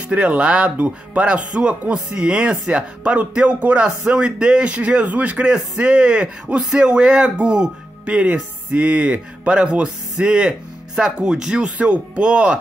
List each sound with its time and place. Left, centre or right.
0.1 s a man's voice: right